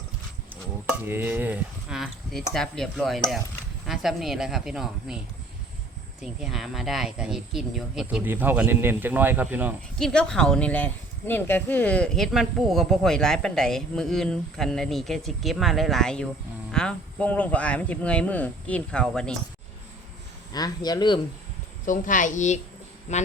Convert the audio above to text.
โอเค อ่ะเสร็จสับเรียบร้อยแล้วอ่ะซับนี่เลยค่ะพี่น้องนี่ สิ่งที่หามาได้ก็เฮ็ดกินอยู่เฮ็ดกิน วัตถุดิบเฮากันเน้นๆจักหน่อยครับพี่น้อง กินกับเขาวนี่แหละเน้นก็คือเฮ็ดมันปูก็บ่ค่อยหลายปานใดมื้ออื่นคันอันนี้ก็สิเก็บมาหลายๆอยู่ เอ้าปงลงก็อายมันสิเมื่อยมือกินข้าวบัดนี้อ่ะอย่าลืมส่งท้ายอีก